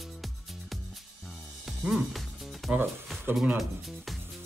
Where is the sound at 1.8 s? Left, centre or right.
Centre.